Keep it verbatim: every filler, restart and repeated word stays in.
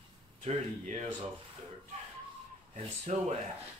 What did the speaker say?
thirty years of dirt. And so uh,